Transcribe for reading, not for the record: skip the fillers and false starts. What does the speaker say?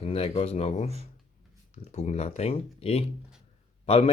Innego znowu. Punkt dla tej. I Palme.